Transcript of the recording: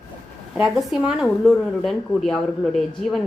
ரகசியமான உள்ளுணர்வுடன் கூடிய அவர்களுடைய ஜீவன்.